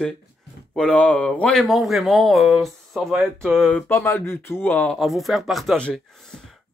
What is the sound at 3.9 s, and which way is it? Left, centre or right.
Speech, left.